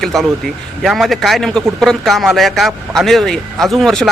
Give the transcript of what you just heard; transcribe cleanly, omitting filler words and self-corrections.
चालू होती. यामध्ये काय नेमकं कुठपर्यंत काम आलं आहे का आणि अजून वर्ष?